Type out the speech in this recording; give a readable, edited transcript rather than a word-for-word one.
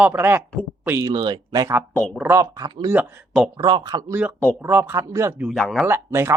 อบแรกทุกปีเลยนะครับตกรอบคัดเลือก ตกรอบคัดเลือก ตกรอบคัดเลือกอยู่อย่างนั้นแหละนะครับ